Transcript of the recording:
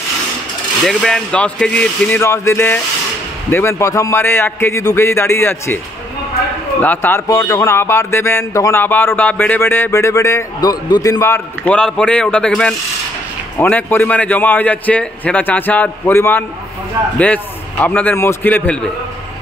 দেখবেন 10 কেজি চিনির রস দিলে দেখবেন প্রথমবারে 1 কেজি 2 কেজি দাঁড়িয়ে যাচ্ছে। তারপর যখন আবার দেবেন তখন আবার ওটা বেড়ে বেড়ে বেড়ে বেড়ে দু তিনবার করার পরে ওটা দেখবেন অনেক পরিমাণে জমা হয়ে যাচ্ছে। সেটা চাঁছার পরিমাণ বেশ আপনাদের মুশকিলে ফেলবে।